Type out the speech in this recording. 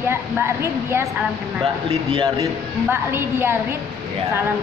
Ya, Mbak Rid dia salam kenal. Mbak Lydia Rid. Mbak Lydia Rid, Ya. Salam.